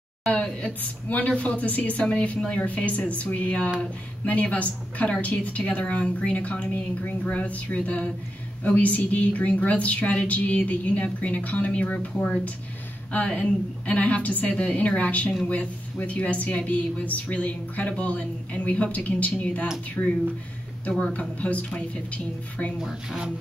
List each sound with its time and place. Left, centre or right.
0.3 s a woman's voice: left
22.8 s speech: centre